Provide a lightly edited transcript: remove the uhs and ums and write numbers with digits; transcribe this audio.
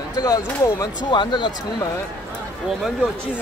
这个如果我们出完这个城门，我们就进入。